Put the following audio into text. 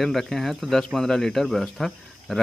रखे हैं तो 10-15 लीटर व्यवस्था।